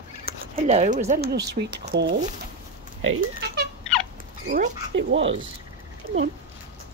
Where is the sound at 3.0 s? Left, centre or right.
Right.